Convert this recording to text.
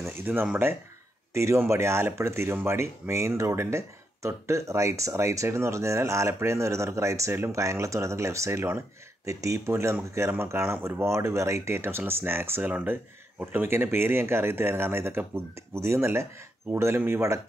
ഇത് നമ്മുടെ തിരുവമ്പാടി, ആലപ്പുഴ തിരുവമ്പാടി മെയിൻ റോഡിന്റെ തൊട്ട് റൈറ്റ് സൈഡ് എന്ന് പറഞ്ഞു കഴിഞ്ഞാൽ ആലപ്പുഴയിൽ നിന്ന് വരുന്നവർക്ക് റൈറ്റ് സൈഡിലും കായംകുളത്ത് വരുന്നവർക്ക് ലെഫ്റ്റ് സൈഡിലുമാണ്. ഇത് ടീ പോയിന്റിൽ നമുക്ക് കയറുമ്പോൾ കാണാം ഒരുപാട് വെറൈറ്റി ഐറ്റംസുള്ള സ്നാക്സുകളുണ്ട്. ഒട്ടുമിക്കതിന്റെ പേര് ഞങ്ങൾക്ക് അറിയത്തില്ലായിരുന്നു, കാരണം ഇതൊക്കെ പുതിയതെന്നല്ല, കൂടുതലും ഈ വടക്ക്.